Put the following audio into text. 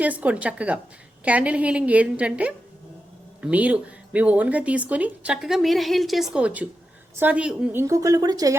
చేసుకోండి చక్కగా. Candle healing ఏంటంటే మీరు మీ ఓన్గా తీసుకొని చక్కగా మీరే హీల్ చేసుకోవచ్చు. సో అది ఇంకొకళ్ళు కూడా చేయాలి.